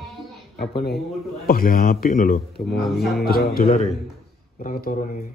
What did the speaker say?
Apa nih? Wah, lah apik ngono lho. Mau Terus dolar ya? Ora ketara nih.